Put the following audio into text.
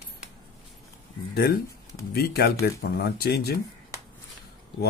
Del we calculate பண்ணலாம். Change in.